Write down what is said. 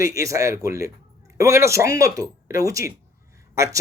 SIR করলেন এবং এটা সঙ্গত, এটা উচিত। আর।